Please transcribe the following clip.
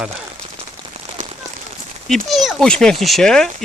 I uśmiechnij się.